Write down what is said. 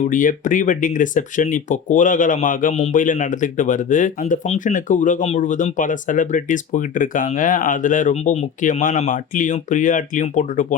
உடைய pre wedding reception இப்போ கோலாகலமாக மும்பையில் நடந்துக்கிட்டு வருது. அந்த ஃபங்க்ஷனுக்கு உலகம் முழுவதும் பல செலிபிரிட்டிஸ் போய்கிட்டு இருக்காங்க. அதில் ரொம்ப முக்கியமாக நம்ம அட்லியும் பிரியா அட்லியும் போட்டுட்டு போன.